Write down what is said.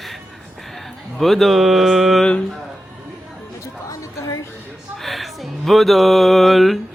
Budol! Budol!